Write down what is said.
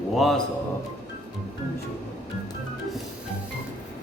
모아서 이런 식으로.